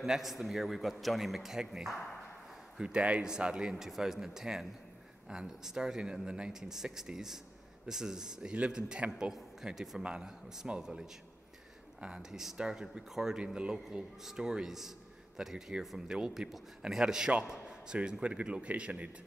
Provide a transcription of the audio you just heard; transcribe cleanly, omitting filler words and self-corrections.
Next to them here we've got Johnny McKeagney, who died sadly in 2010, and starting in the 1960s, he lived in Tempo, County Fermanagh, a small village, and he started recording the local stories that he'd hear from the old people. And he had a shop, so he was in quite a good location. He'd